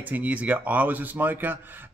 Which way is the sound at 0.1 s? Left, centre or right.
Centre.